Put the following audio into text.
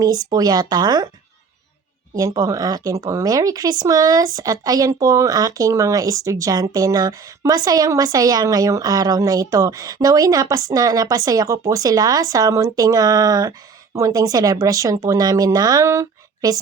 Miss po yata. Yan po ang akin pong Merry Christmas at ayan po ang aking mga estudyante na masayang masaya ngayong araw na ito. Naway napasaya ko po sila sa munting celebration po namin ng Christmas.